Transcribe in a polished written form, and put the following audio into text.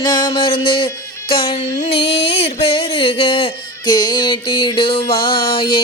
அமர்ந்து கண்ணீர் பெருக கேட்டிடுவாயே.